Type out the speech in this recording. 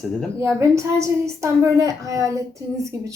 Edelim. Ya benim tercih listem böyle hayal ettiğiniz gibi.